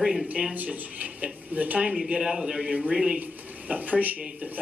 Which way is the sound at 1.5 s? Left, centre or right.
Right.